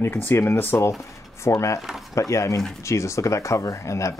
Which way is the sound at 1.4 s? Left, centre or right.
Left.